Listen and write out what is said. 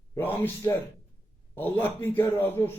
Ramisler. Allah bin kere razı olsun.